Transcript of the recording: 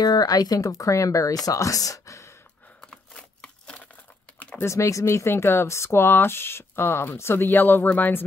I think of cranberry sauce. This makes me think of squash. So the yellow reminds